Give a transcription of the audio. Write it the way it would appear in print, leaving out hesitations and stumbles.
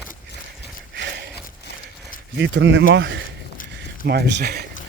Вітру нема майже.